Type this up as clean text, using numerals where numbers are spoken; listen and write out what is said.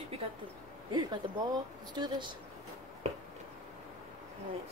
We got the ball. Let's do this. Alright.